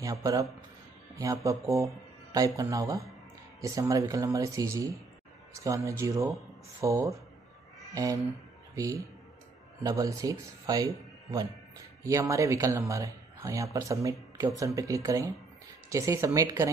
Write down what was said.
यहाँ पर आपको टाइप करना होगा, जैसे हमारा व्हीकल नंबर है CG, उसके बाद में 04NV6651, ये हमारे व्हीकल नंबर है। हाँ, यहाँ पर सबमिट के ऑप्शन पे क्लिक करेंगे। जैसे ही सबमिट करेंगे।